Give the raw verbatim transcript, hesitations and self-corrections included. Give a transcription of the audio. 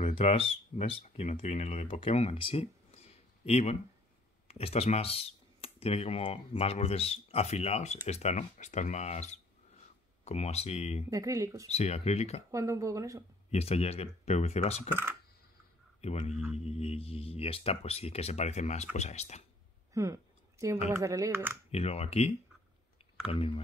Detrás, ¿ves? Aquí no te viene lo de Pokémon, aquí sí. Y bueno, esta es más, tiene aquí como más bordes afilados, esta no, esta es más como así. De acrílicos. Sí, acrílica. Jugando un poco con eso. Y esta ya es de P V C básica. Y bueno, y, y esta pues sí que se parece más pues a esta. Hmm. Tiene un poco más de relieve. Y luego aquí, lo mismo.